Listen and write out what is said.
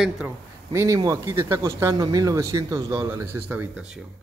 Centro. Mínimo aquí te está costando $1,900 esta habitación.